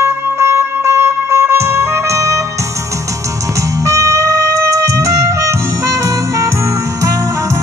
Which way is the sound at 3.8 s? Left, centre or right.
Right.